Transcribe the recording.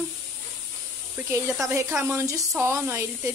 Porque ele já tava reclamando de sono, aí ele teve